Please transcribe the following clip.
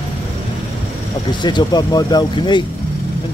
I can sit up on my balcony and